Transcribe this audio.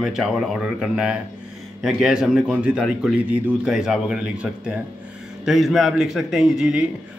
हमें चावल ऑर्डर करना है, या गैस हमने कौन सी तारीख को ली थी, दूध का हिसाब वगैरह लिख सकते हैं। तो इसमें आप लिख सकते हैं इजीली।